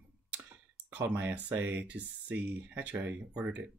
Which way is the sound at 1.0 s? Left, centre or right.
Right.